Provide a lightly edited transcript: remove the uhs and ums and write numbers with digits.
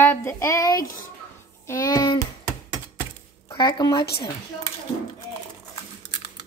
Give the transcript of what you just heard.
Grab the eggs and crack them like so.